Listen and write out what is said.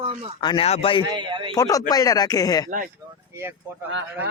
અને આ ભાઈ ફોટો જ પાડ્યા રાખે છે.